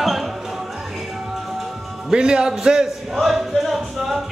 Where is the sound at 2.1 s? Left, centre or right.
Right.